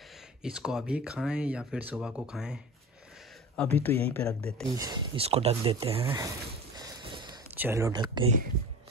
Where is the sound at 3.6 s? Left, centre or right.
Centre.